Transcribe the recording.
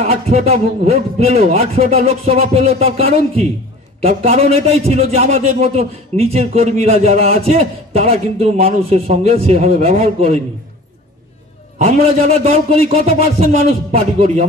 18টা vote পেল, 18টা লোকসভা পেল, তার কারণ কি? তার কারণ এটাই ছিল যে আমাদের মতো নিচের কর্মীরা যারা আছে তারা কিন্তু মানুষের সঙ্গে সেভাবে ব্যবহার করেনি। আমরা যারা দল করি কত পার্সেন্ট মানুষ পার্টি করি?